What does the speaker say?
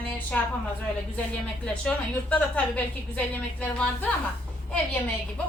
şey yapamaz öyle güzel yemekler şey olmaz. Yurtta da tabii belki güzel yemekler vardır ama ev yemeği gibi.